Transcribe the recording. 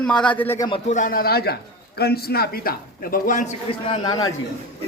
મહારાજ એટલે કે મથુરાના રાજા, કંસના પિતા ને ભગવાન શ્રી કૃષ્ણના નાનાજી.